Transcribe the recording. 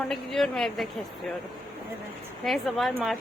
Sonra gidiyorum evde kesiyorum. Evet. Neyse, var.